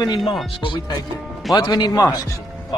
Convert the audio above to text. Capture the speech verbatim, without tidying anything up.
We need masks. What we take it? Why do we need masks?